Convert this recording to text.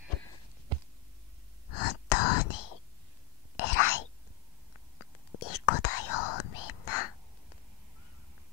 本当に偉い。いい子だよみんな。